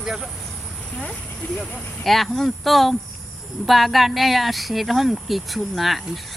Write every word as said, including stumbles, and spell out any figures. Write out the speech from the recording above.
এখন তো বাগানে আর সেরকম কিছু নাই।